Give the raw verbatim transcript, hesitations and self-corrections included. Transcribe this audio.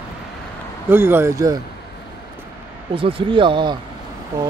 여기가 이제 오스트리아 어,